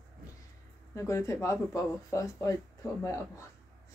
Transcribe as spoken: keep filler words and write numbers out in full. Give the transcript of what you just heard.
I'm going to take my other brow off first, but I put on my other one.